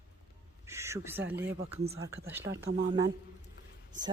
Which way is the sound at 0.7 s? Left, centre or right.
Centre.